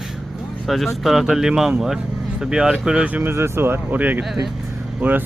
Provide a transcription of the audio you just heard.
Sadece şu tarafta liman var. İşte bir arkeoloji Müzesi var. Oraya gittik. Evet. Orası.